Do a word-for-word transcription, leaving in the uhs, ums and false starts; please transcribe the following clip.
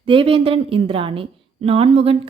Devendran Indrani, Nanmugan.